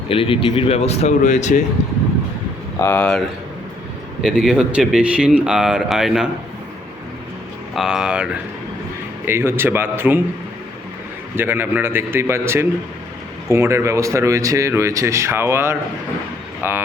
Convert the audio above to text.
LED টিভির ব্যবস্থাও রয়েছে। আর এদিকে হচ্ছে বেসিন আর আয়না। আর এই হচ্ছে বাথরুম, যেখানে আপনারা দেখতেই পাচ্ছেন কোমোডের ব্যবস্থা রয়েছে, রয়েছে শাওয়ার।